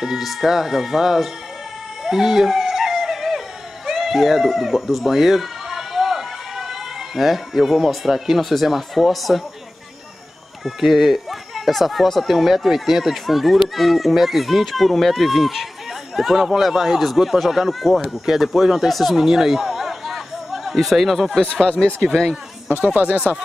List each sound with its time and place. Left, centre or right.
0.0 s speech: centre
2.0 s a sound: centre
10.6 s speech: centre
19.1 s a sound: centre
21.4 s speech: centre
22.9 s speech: right